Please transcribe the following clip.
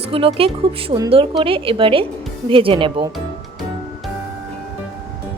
গুলোকে খুব সুন্দর করে এবারে ভেজে নেব।